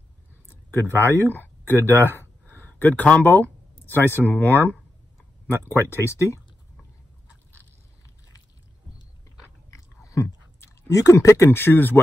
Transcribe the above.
Good value, good combo. It's nice and warm, not quite tasty. You can pick and choose what